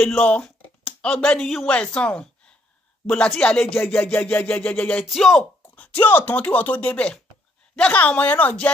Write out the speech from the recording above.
Lọ ọ̀gbẹ́ni yíwọ́ ẹ̀sán gbòòlà tí ìyáálé jẹ jẹ jẹ jẹ jẹ jẹ jẹ jẹ tí ò tán kí wọ́n tó débẹ̀, jẹ́ káwọn ọmọ yẹn náà jẹ́.